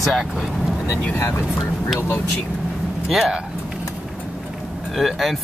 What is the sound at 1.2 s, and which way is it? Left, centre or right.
Speech, left.